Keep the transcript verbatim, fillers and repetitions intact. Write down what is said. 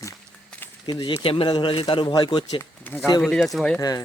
কিন্তু যে ক্যামেরা ধরেছে তারও ভয় করছে। গা ফেটে যাচ্ছে ভয়ে। হ্যাঁ।